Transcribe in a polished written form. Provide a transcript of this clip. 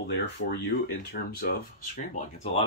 There for you in terms of scrambling. It's a lot